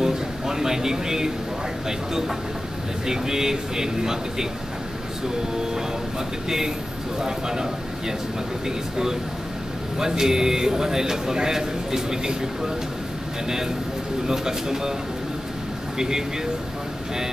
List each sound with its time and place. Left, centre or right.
0.0 s a sound: centre
3.1 s a man's voice: centre
7.2 s speech: right
8.6 s a man's voice: centre
14.2 s a man's voice: centre
16.0 s speech: centre